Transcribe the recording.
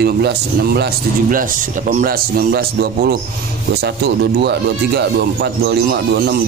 15, 16, 17, 18, 19, 20, 21, 22, 23, 24, 25, 26,